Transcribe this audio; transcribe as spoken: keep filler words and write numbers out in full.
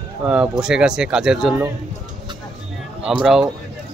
বসে গেছে কাজের জন্য। আমরাও।